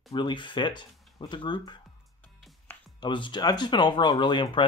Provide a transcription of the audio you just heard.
really fit with the group. I've just been overall really impressed.